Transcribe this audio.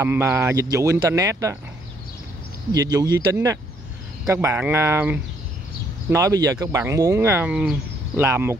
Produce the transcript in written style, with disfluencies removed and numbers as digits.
Dịch vụ internet đó, dịch vụ vi tính đó, các bạn nói bây giờ các bạn muốn làm một.